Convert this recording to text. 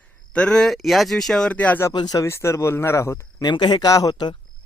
तर याच विषयावरती आज आपण सविस्तर बोलणार आहोत. नेमकं हे का होतं?